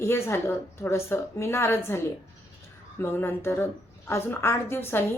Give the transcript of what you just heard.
हे झालं, थोडंसं मी नाराज झाले. मग नंतर अजून 8 दिवसांनी.